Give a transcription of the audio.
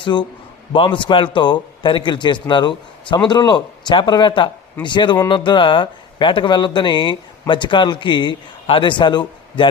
Bomb స్క్వాడ్లతో తనిఖీలు చేస్తున్నారు. సముద్రంలో చేపల వేట నిషేధం ఉన్నందున వేటకు వెళ్ళొద్దని మత్స్యకారులకి ఆదేశాలు జారీ.